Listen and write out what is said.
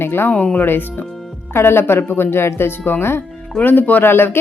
பண்ணிக்கலாம், உங்களோட இஷ்டம். கடலைப்பருப்பு கொஞ்சம் எடுத்து வச்சுக்கோங்க. உளுந்து போடுற அளவுக்கு.